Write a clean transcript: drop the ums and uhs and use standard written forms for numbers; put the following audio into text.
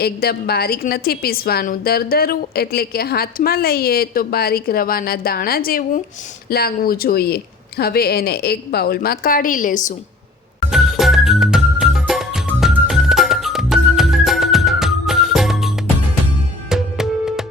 એકદમ બારીક નથી પીસવાનું, દરદરું એટલે કે હાથમાં લઈએ તો બારીક રવાના દાણા જેવું લાગવું જોઈએ. હવે એને એક બાઉલમાં કાઢી લેશું.